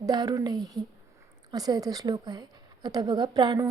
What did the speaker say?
दारुणैः असं याचा श्लोक आहे. आता बघा, प्राणो.